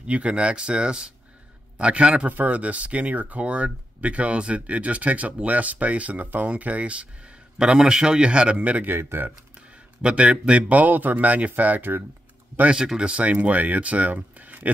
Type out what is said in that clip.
You can access. I kind of prefer this skinnier cord because it just takes up less space in the phone case. But I'm going to show you how to mitigate that. But they both are manufactured basically the same way. It's